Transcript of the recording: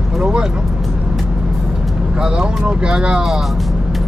Pero bueno, cada uno que haga.